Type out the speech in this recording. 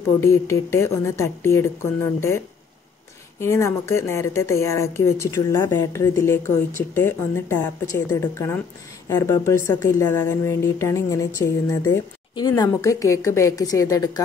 പൊടി ഇട്ടിട്ട് ഒന്ന് തട്ടിയെടുക്കുന്നുണ്ട്. ഇനി നമുക്ക് നേരത്തെ തയ്യാറാക്കി വെച്ചിട്ടുള്ള ബാറ്റർ ഇതിലേക്ക് ഒഴിച്ചിട്ട് ഒന്ന് ടാപ്പ് ചെയ്തെടുക്കണം. എയർ ബബിൾസൊക്കെ ഇല്ലാതാകാൻ വേണ്ടിയിട്ടാണ് ഇങ്ങനെ ചെയ്യുന്നത്. ഇനി നമുക്ക് കേക്ക് ബേക്ക് ചെയ്തെടുക്കാം.